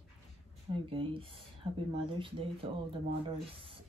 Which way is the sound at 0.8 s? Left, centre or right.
Centre.